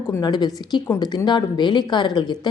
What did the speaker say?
நடுவில் சிக்கிக்கொண்டு திண்டாடும் வேலைக்காரர்கள் எத்தனை.